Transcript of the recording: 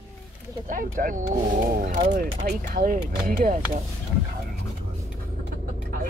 이렇게 짧고, 가을. 아, 이 가을 네. 즐겨야죠. 저는 가을을 너무 좋아해요.